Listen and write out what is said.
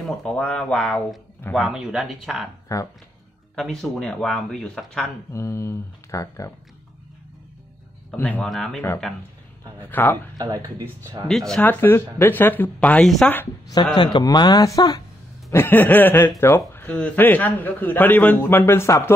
หมดเพราะว่าวาล์วมาอยู่ด้าน discharge ครับ ถ้ามิซูเนี่ยวาล์วไปอยู่ suction อืมครับครับ ตำแหน่งวาล์วน้ำไม่เหมือนกัน ครับ อะไรคือ discharge discharge คือ discharge คือไปซะ suction กับมาซะ จบ คือ suction ก็คือ พอดีมันเป็นศัพท์ทั่ว